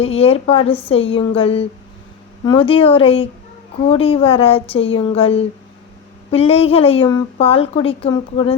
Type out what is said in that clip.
ஏற்பாடு செய்யுங்கள். முதியோரைக் கூடிவரச் செய்யுங்கள். பிள்ளைகளையும் பால்குடிக்கும்.